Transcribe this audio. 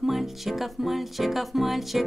Мальчиков, мальчиков, мальчиков.